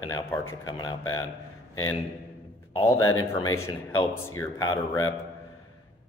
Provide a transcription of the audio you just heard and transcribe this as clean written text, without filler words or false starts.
And now parts are coming out bad. And all that information helps your powder rep.